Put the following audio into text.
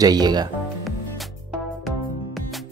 जाइएगा।